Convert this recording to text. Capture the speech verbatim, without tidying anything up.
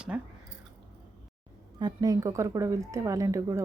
అట్నే ఇంకొకరు కూడా పిలిస్తే వాళ్ళ ఇంటికి కూడా.